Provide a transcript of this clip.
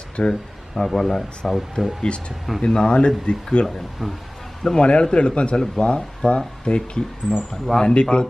West, അതുപോലെ south, east, ഈ നാല് ദിക്കുകൾ അറിയണം. ഇത് മലയാളത്തിൽ എളുപ്പം വെച്ചാൽ വ പ തേക്കി എന്ന് പറഞ്ഞാൽ ആന്റി ക്ലോക്ക്.